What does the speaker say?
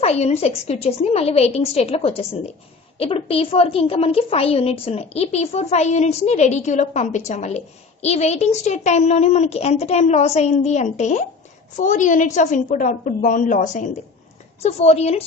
5 units execute చేసింది, మళ్ళీ waiting స్టేట్లోకి వచ్చేసింది. ఇప్పుడు P4కి ఇంకా మనకి 5 యూనిట్స్ ఉన్నాయి. ఈ P4 5 యూనిట్స్ని రెడీ క్యూలోకి పంపించాం. మళ్ళీ ఈ వెయిటింగ్ స్టేట్ టైంలోనే మనకి ఎంత టైం లాస్ అయింది అంటే 4 units of input output bound loss అయింది. So 4 units.